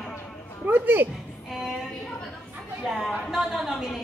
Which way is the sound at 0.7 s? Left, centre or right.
Right.